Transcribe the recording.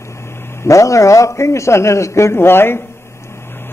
Brother Hawkins and his good wife.